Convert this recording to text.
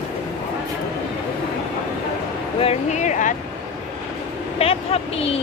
We're here at Peppa Pig.